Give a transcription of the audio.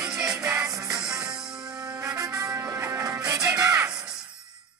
PJ Masks. PJ Masks!